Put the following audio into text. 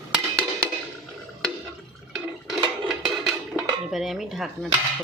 এবারে আমি ঢাকনা।